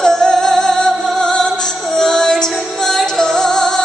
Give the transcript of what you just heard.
Heaven, lighten my